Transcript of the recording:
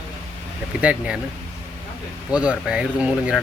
ಪಿದಾಡ್ನಿ ನಾನು ಪೋದು ಬರ್ಪೆ. ಐರ್ದು ಮೂಲೊಂಜಿ.